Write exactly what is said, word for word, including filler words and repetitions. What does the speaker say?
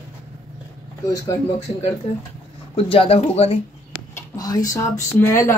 तो इसका अनबॉक्सिंग करते हैं, कुछ ज़्यादा होगा नहीं। भाई साहब स्मेल।